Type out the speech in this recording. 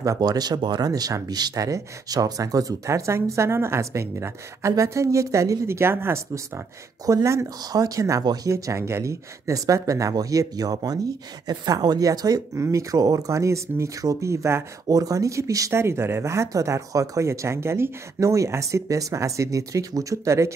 و بارش بارانش هم بیشتره، شهاب سنگ ها زودتر زنگ می‌زنن و از بین می‌رن. البته یک دلیل دیگه هم هست دوستان، کلا خاک نواحی جنگلی نسبت به نواحی بیابانی فعالیت های میکروارگانیسم، میکروبی و ارگانیک بیشتری داره و حتی در خاک های جنگلی نوعی اسید به اسم اسید نیتریک وجود داره.